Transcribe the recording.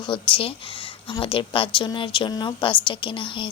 হচ্ছে আমাদের পাঁচজনের জন্য 5টা কেনা হয়েছে।